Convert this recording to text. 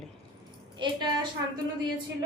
এটা শান্তনু দিয়েছিল।